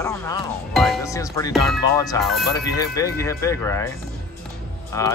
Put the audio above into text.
I don't know. Like, this seems pretty darn volatile, but if you hit big, you hit big, right?